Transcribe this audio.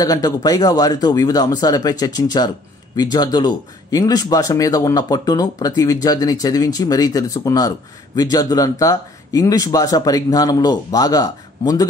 గంటకు పైగా వారితో వివిధ అంశాలపై చర్చించారు. విద్యార్థులు ఇంగ్లీష్ భాష మీద ఉన్న పట్టును ప్రతి విద్యార్థిని చదివించి మరీ తెలుసుకున్నారు. విద్యార్థులంతా ఇంగ్లీష్ భాష పరిజ్ఞానంలో బాగా ముందుగా.